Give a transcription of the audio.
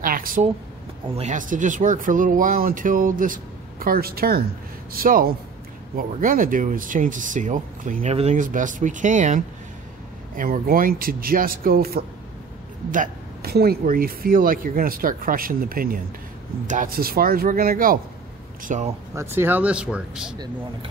Axle only has to just work for a little while until this car's turn. So what we're going to do is change the seal, clean everything as best we can, and we're going to just go for that point where you feel like you're going to start crushing the pinion. That's as far as we're going to go. So let's see how this works. I didn't want to